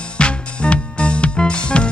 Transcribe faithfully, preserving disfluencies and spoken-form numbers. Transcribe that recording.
(no speech)